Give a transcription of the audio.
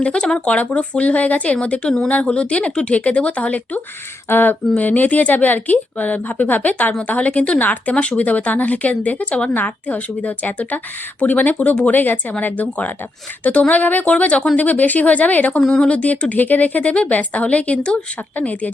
দেখেছো আমার কড়া পুরো ফুল হয়ে গেছে। এর মধ্যে একটু নুন আর হলুদ দিয়ে একটু ঢেকে দেবো, তাহলে একটু নেতিয়ে যাবে আর কি ভাপে ভাপে। তাহলে কিন্তু নাড়তে আমার সুবিধা হবে, তা নাহলে দেখেছো আমার নাড়তে অসুবিধা হচ্ছে, এতটা পরিমাণে পুরো ভরে গেছে আমার একদম কড়াটা। তো তোমরা এভাবে করবে, যখন দেখবে বেশি হয়ে যাবে এরকম নুন হলুদ দিয়ে একটু ঢেকে রেখে দেবে, ব্যাস তাহলেই কিন্তু শাকটা নেতিয়ে।